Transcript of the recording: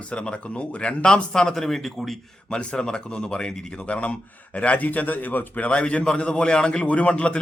മത്സരം നടക്കുന്നു. രണ്ടാം സ്ഥാനത്തിന് വേണ്ടി കൂടി മത്സരം നടക്കുന്നു എന്ന് പറയേണ്ടിയിരിക്കുന്നു. കാരണം രാജീവ് ചന്ദ്ര പിണറായി വിജയൻ പറഞ്ഞതുപോലെയാണെങ്കിൽ ഒരു മണ്ഡലത്തിൽ